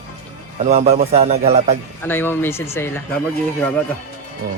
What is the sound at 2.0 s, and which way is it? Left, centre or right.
A man's voice, centre.